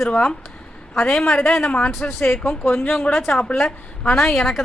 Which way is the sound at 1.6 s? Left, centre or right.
Left.